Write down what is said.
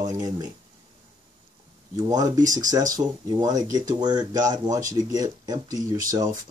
In me. You want to be successful? You want to get to where God wants you to get? Empty yourself.